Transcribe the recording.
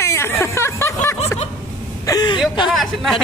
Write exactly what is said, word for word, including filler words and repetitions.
Yuk, Kak, senang.